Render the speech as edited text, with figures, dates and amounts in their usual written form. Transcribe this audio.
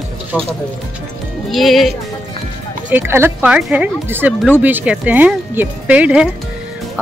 ये एक अलग पार्ट है जिसे ब्लू बीच कहते हैं। ये पेड है।